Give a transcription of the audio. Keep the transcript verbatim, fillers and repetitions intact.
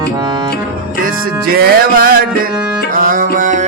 तिस जेवड।